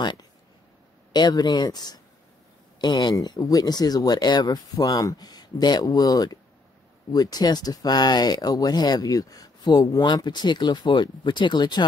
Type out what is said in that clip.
Evidence and witnesses or whatever from that would testify or what have you for particular charge.